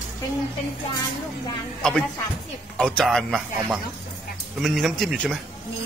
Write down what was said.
เป็นจานลูกจาน เอาไป จานละ30 เอาจานมาเอามา เนอะ แล้วมันมีน้ำจิ้มอยู่ใช่ไหม มี